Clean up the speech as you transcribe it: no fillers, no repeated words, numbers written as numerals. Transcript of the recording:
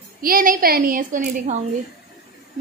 ये नहीं पहनी है, इसको नहीं दिखाऊंगी।